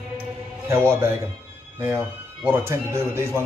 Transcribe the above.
How I bag them. Now, what I tend to do with these ones